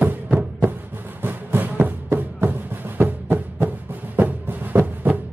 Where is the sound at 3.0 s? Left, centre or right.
Right.